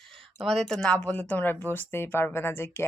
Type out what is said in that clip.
তোমাদের তো না বললে তোমরা বুঝতেই পারবে না যে।